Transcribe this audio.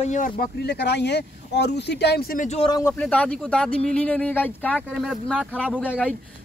और बकरी लेकर आई है और उसी टाइम से मैं जो रहा हूँ अपने दादी को, दादी मिली नहीं गाइस। क्या करें, मेरा दिमाग खराब हो गया गाइस।